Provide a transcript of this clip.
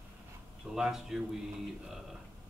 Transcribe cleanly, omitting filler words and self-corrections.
So last year we